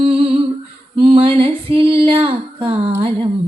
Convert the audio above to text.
മനസ്സില്ലാ കാലം.